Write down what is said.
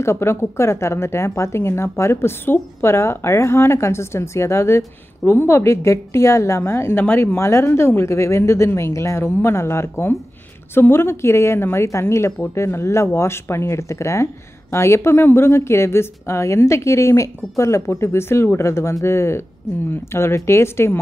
அதுக்கப்புறம் குக்கரை திறந்துட்டேன். பார்த்தீங்கன்னா பருப்பு சூப்பராக அழகான கன்சிஸ்டன்சி, அதாவது ரொம்ப அப்படியே கெட்டியாக இல்லாமல் இந்த மாதிரி மலர்ந்து உங்களுக்கு வெந்ததுன்னு வைங்களேன், ரொம்ப நல்லாயிருக்கும். ஸோ முருங்கைக்கீரையை இந்த மாதிரி தண்ணியில் போட்டு நல்லா வாஷ் பண்ணி எடுத்துக்கிறேன். எப்போவுமே முருங்கைக்கீரை எந்த கீரையுமே குக்கரில் போட்டு விசில் விடுறது வந்து அதோட டேஸ்ட்டே.